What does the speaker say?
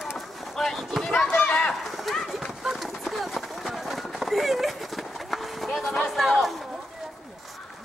これ1になってるね。